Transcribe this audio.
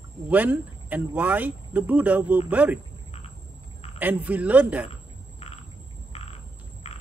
When and why the Buddha were buried. And we learn that.